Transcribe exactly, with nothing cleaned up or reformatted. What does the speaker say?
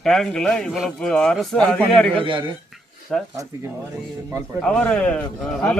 டேங்கில் இவ்வளவு அரசு அதிகாரிகள் யாரு? சார்? கார்த்திகேயன் பால். அவர்.